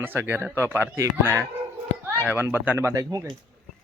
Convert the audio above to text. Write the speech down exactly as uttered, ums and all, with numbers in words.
છે ઘરે તો પાર્થિવ ને હેવન બધાને બધા શું કઈ.